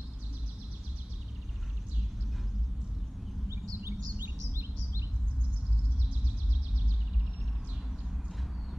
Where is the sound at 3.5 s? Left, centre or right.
Right.